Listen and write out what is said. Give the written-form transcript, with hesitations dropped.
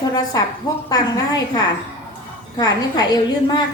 โทรศัพท์พกตังค์ได้ค่ะ ค่ะนี่ค่ะเอวยืดมาก